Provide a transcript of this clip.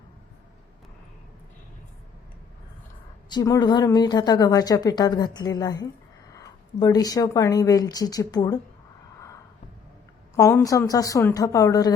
चिमूटभर मीठ आता गव्हाच्या पिठात घातलेलं आहे. बडीशेप आणि वेलचीची पूड, 0.75 चमचा सुंठ पावडर.